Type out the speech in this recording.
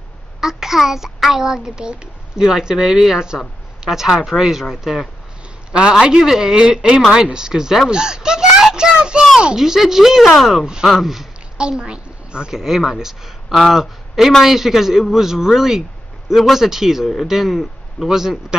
Because I love the baby. You like the baby? That's high praise right there. I give it A minus because that was. That's not I say. You said G though. A minus. Okay, A minus. A minus because it was really, it was a teaser. It wasn't that.